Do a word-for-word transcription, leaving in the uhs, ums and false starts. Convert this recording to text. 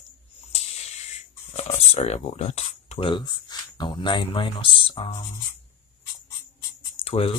Uh, sorry about that. twelve. Now nine minus um twelve.